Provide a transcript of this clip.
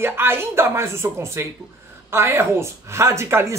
Ainda mais o seu conceito. A Arrows radicaliza.